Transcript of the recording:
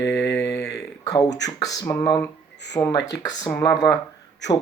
Kauçuk kısmından sonraki kısımlar da çok.